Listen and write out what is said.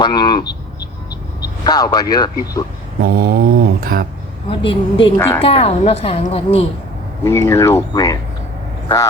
มัน9มาเยอะที่สุด อ๋อครับ อ๋อเด่นเด่นที่9เนาะค่ะงวดนี้ มีลูกเนี่ย9